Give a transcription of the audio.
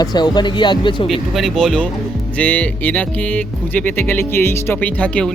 আচ্ছা, ওখানে গিয়ে আঁকবে ছবি। একটুখানি বলো যে এনাকে খুঁজে পেতে গেলে কি এই স্টপেই থাকে উনি?